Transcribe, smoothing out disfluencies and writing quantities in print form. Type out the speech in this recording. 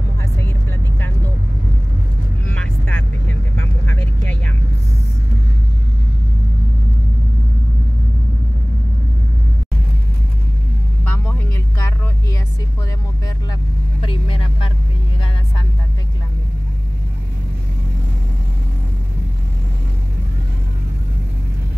Vamos a seguir platicando más tarde, gente. Vamos a ver qué hallamos. Vamos en el carro y así podemos ver la primera parte, llegada a Santa Tecla. Miren.